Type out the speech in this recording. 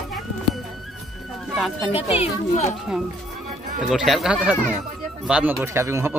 दांत पानी करके नहीं गोठियाऊँ। तो गोठियाल कहाँ कहत हूँ? बाद में गोठियाबे वहाँ।